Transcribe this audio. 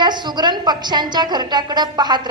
सुगरण पक्ष्यांच्या घरट्याकडे पाहत.